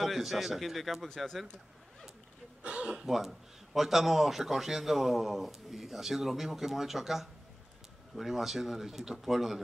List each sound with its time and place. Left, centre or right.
0.0 s a man's voice: centre
2.6 s speech: centre
3.1 s a man's voice: centre